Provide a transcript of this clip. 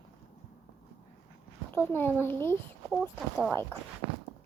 Хто знає англійську, ставте лайк.